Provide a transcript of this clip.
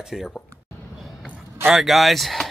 To the airport. All right, guys.